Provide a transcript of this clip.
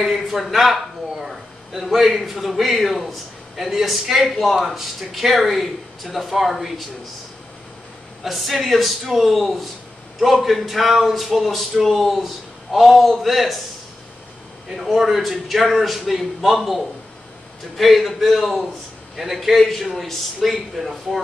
Waiting for not more than waiting for the wheels and the escape launch to carry to the far reaches. A city of stools, broken towns full of stools, all this in order to generously mumble, to pay the bills, and occasionally sleep in a foreign.